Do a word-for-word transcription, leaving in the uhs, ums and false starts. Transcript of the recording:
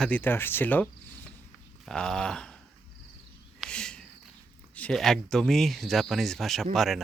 দিতে আসছিল। সে একদমই জাপানিজ ভাষা পারে না।